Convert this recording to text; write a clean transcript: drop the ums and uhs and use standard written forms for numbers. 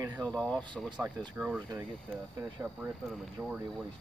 Held off, so it looks like this grower is going to get to finish up ripping a majority of what he's